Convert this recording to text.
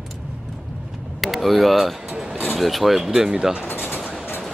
여기가 이제 저의 무대입니다.